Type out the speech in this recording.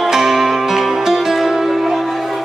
(no speech)